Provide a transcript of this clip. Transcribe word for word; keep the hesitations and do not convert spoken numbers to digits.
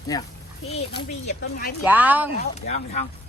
เนี่ย พี่น้องบีเหยียบต้นไม้พี่ ยัง ยังยัง